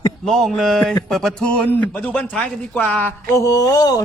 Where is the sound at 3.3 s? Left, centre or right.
Left.